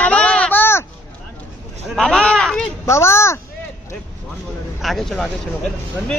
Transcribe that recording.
बाबा बाबा बाबा, आगे चलो, आगे चलो।